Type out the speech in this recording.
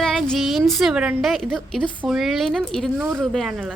തന്നെ ജീൻസ് ഇവിടെ ഉണ്ട്. ഇത് ഫുള്ളിനും 200 രൂപയാണുള്ളത്.